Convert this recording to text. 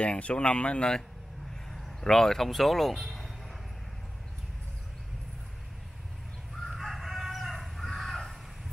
Vàng số 5 anh ơi. Rồi thông số luôn.